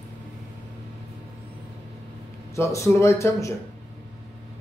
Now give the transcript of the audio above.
Is that still the right temperature?